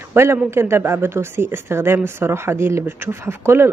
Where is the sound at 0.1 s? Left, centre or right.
Right.